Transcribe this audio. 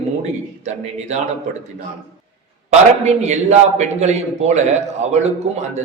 மூடி தன்னை நிதானப்படுத்தினாள். பரம்பின் எல்லா பெண்களையும் போல அவளுக்கும் அந்த